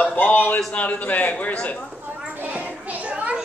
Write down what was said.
The ball is not in the bag. Where is it?